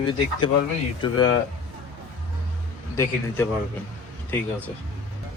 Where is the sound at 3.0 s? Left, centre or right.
Centre.